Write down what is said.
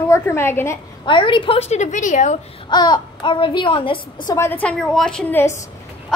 Worker mag in it. I already posted a video, a review on this, so by the time you're watching this,